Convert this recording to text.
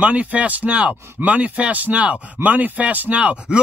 Manifest now. Manifest now. Manifest now.